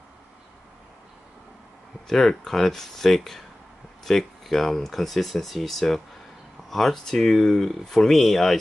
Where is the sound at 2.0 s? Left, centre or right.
Centre.